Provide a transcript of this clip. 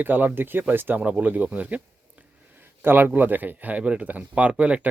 Colour দেখিয়ে প্রাইসটা আমরা বলে দিব আপনাদেরকে। কালারগুলো দেখাই। হ্যাঁ, এবার এটা দেখেন, পার্পেল একটা।